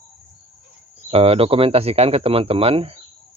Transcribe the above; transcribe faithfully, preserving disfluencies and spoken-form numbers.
eh, dokumentasikan ke teman-teman.